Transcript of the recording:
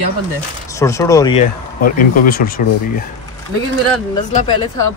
क्या बंद है? सुड़सुड़ हो रही है और इनको भी सुड़सुड़ हो रही है। लेकिन मेरा नज़ला पहले था।